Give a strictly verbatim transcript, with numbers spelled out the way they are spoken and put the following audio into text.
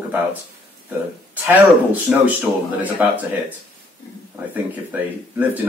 About the terrible snowstorm that is about to hit. I think if they lived in